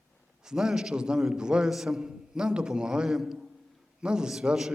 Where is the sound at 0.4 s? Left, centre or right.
Centre.